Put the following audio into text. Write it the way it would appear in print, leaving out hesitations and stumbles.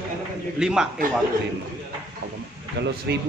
5 Kalau 1000.